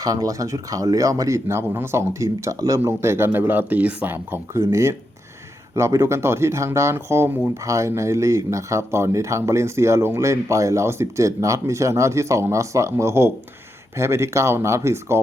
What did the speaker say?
ทางราชันชุดขาวเรอัลมาดริดนะครับผมทั้ง 2 ทีมจะเริ่มลงเตะกันในเวลาตี 3ของคืนนี้ เราไปดูกันต่อที่ทางด้านข้อมูลภายในลีกนะครับ ตอนนี้ทางบาเลนเซียลงเล่นไปแล้ว 17 นัด มีชนะที่ 2 นัดเสมอ 6 แพ้ไปที่ 9 นัดผลิตสกอร์